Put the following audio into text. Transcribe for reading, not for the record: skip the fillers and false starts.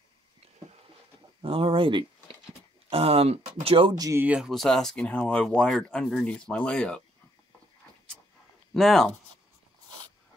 Alrighty. Joe G was asking how I wired underneath my layout. Now,